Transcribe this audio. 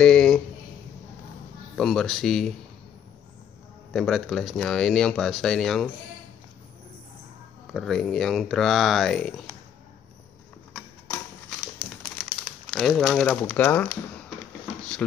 Ini pembersih tempered glassnya, ini yang basah, ini yang kering, yang dry. Ayo sekarang kita buka.